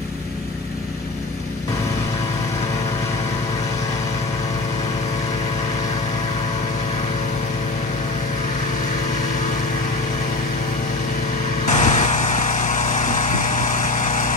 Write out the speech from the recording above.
(no speech)